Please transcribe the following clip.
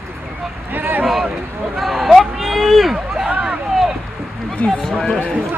Kopnij!